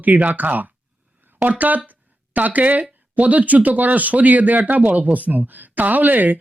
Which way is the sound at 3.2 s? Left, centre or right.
Right.